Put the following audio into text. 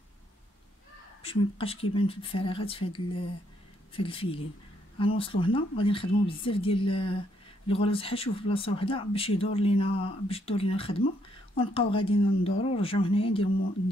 باش ما يبقاش كيبان في الفراغات في هاد الفيلين. غنوصلوا هنا غادي نخدموا بزاف ديال الغرز حشو في بلاصة وحده باش تدور لينا الخدمة، ونبقاو غادي ندورو ونرجعو هنايا نديرو.